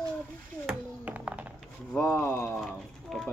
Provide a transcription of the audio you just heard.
Wow.